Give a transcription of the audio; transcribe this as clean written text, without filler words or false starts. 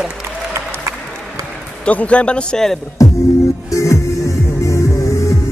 Tô com cãibra no cérebro.